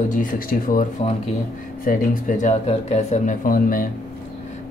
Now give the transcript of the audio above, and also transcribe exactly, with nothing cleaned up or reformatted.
G sixty four phone की settings पे जाकर कैसे अपने फ़ोन में।